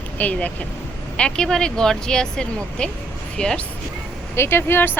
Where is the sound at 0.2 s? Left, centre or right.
Left.